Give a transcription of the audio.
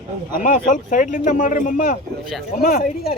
ಅಮ್ಮ, ಸ್ವಲ್ಪ ಸೈಡ್ಲಿಂದ ಮಾಡ್ರಿ ಮಮ್ಮ, ಅಮ್ಮ.